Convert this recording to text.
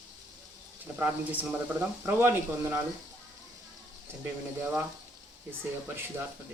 చిన్న ప్రార్థన చేసుకుని మొదలు పెడదాం. ప్రభువా, నీకు వందనాలు. తండ్రి అయిన దేవా, యేసయ్య, పరిశుద్ధాత్మ.